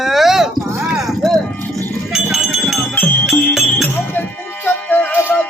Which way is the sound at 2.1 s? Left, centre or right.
Centre.